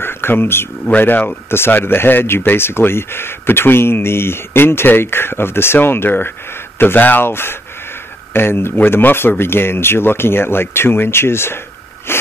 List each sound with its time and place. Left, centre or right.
0.0 s a sound: left
0.8 s speech: left
12.1 s wheeze: left